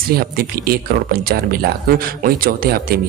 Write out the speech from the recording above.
तीसरे हफ्ते में 1 करोड़ 95 लाख, वहीं चौथे हफ्ते में।